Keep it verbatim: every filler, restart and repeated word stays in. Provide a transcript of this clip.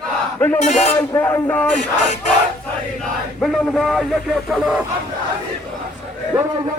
মিলন ভাই ভয় নাই, মিলন ভাই এগিয়ে চলো। লড়াই।